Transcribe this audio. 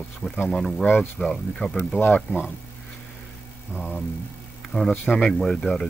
With Eleanor Roosevelt and Covered Black Lung. Ernest Hemingway.